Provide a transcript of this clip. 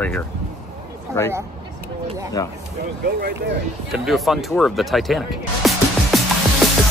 Right here. Right? Yeah. Yeah. Gonna do a fun tour of the Titanic.